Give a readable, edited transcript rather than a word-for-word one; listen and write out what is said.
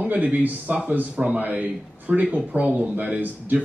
MongoDB suffers from a critical problem that is